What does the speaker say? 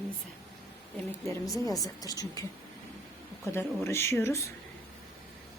Emeklerimize yazıktır çünkü. O kadar uğraşıyoruz.